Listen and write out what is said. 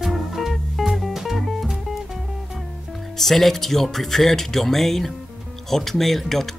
Select your preferred domain, hotmail.com.